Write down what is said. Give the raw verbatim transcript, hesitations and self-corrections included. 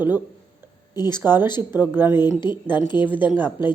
ఈ scholarship programme ఏంటి, దానికి ఏ విధంగా అప్లై.